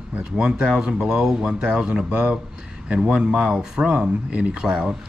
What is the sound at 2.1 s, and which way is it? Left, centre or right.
Speech, right.